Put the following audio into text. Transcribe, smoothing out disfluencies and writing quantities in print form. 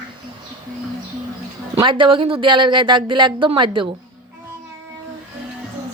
মার দেবো কিন্তু, দেয়ালের গায়ে দাগ দিলে একদম মার দেবো।